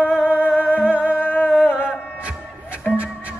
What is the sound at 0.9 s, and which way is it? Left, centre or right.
Music, right.